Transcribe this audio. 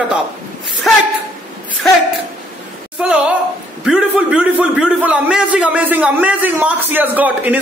Pratap. Fake! Fake! Fellow, beautiful, beautiful, beautiful, amazing, amazing, amazing marks he has got in his